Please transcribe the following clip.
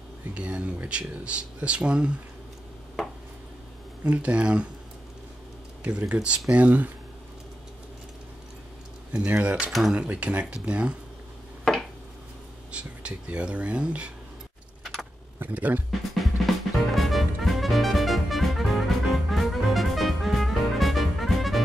Again, which is this one. Run it down, give it a good spin, and there that's permanently connected now. So we take the other end.